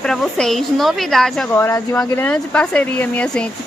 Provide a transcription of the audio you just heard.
Para vocês, novidade agora de uma grande parceria, minha gente.